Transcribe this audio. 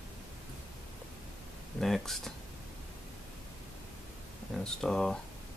Next. Install.